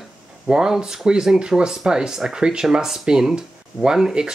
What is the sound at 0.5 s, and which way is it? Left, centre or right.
Speech, centre.